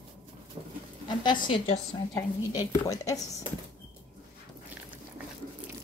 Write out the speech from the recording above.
And that's the adjustment I needed for this.